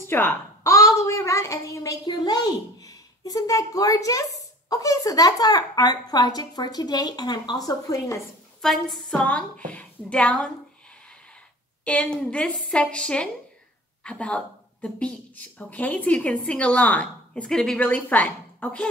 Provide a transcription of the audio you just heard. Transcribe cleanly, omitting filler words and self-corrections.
Straw all the way around, and then you make your lei. Isn't that gorgeous? Okay, so that's our art project for today, and I'm also putting this fun song down in this section about the beach, okay? So you can sing along. It's gonna be really fun. Okay.